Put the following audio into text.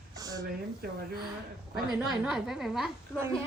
อะไรเห็นจออยู่ ไปไม่น้อยน้อยไปไหมวะรถแฮ